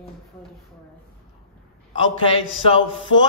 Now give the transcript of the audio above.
44. Okay, so 4.